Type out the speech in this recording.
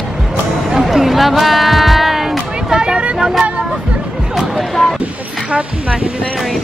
Okay, bye-bye! Uy, tayo rin maglalabas. It's hot na, hindi na yung rain.